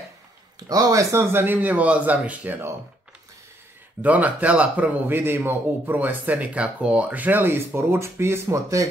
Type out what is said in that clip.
Ovo je sam zanimljivo zamišljeno. Donatella prvo vidimo u prvoj sceni kako želi isporučiti pismo, tek.